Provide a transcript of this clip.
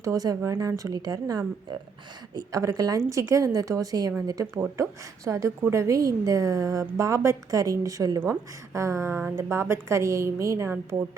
தோசை வேணான்னு சொல்லிட்டார். நான் அவருக்கு லஞ்சுக்கு அந்த தோசையை வந்துட்டு போட்டோம். ஸோ அது கூடவே இந்த பாபத் கறின்னு சொல்லுவோம், அந்த பாபத் கறியையுமே நான் போட்டு.